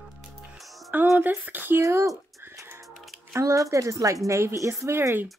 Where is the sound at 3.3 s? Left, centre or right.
Right.